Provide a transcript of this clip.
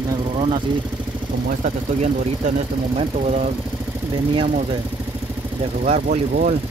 Negrona así como esta que estoy viendo ahorita en este momento, ¿verdad? Veníamos de jugar voleibol.